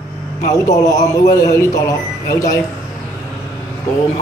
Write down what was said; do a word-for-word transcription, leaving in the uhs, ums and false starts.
啊，好墮落啊！唔好鬼你去啲墮落友仔，墮咁。